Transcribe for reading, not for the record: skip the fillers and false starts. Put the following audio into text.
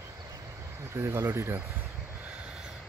এটা হচ্ছে গালটি ড্যাম।